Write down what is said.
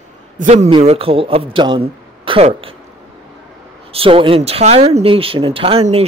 The miracle of Dunkirk. So an entire nation.